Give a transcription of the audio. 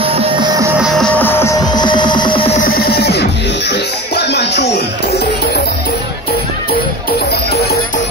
Badman tune.